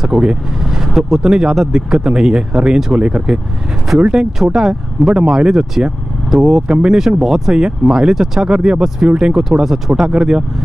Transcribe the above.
सकोगे, तो उतनी ज़्यादा दिक्कत नहीं है रेंज को लेकर के। फ्यूल टैंक छोटा है बट माइलेज अच्छी है, तो कॉम्बिनेशन बहुत सही है। माइलेज अच्छा कर दिया, बस फ्यूल टैंक को थोड़ा सा छोटा कर दिया।